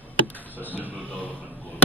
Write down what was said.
Sustainable Development Goal.